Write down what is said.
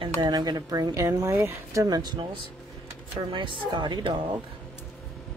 And then I'm going to bring in my dimensionals for my Scotty dog.